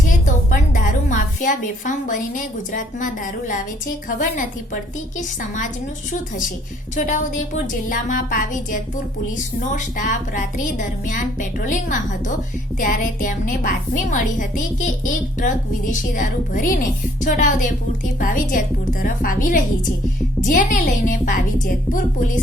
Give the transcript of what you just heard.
છે તો પણ દારૂ માફિયા બેફામ બનીને ગુજરાતમાં દારૂ લાવે છે. ખબર નથી પડતી કે સમાજનું શું થશે. છોટાઉદેપુર જિલ્લામાં પાવી જેતપુર પોલીસનો સ્ટાફ રાત્રિ દરમિયાન પેટ્રોલિંગમાં હતો, ત્યારે તેમને બાતમી મળી હતી કે એક ટ્રક વિદેશી દારૂ ભરીને છોટાઉદેપુરથી પાવી જેતપુર તરફ આવી રહી છે, જેને લઈને પાવી જેતપુર પોલીસ.